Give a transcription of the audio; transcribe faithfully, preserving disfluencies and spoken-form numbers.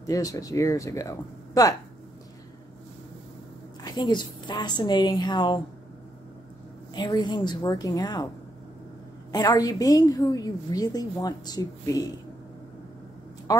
This was years ago. But I think it's fascinating how everything's working out. And are you being who you really want to be?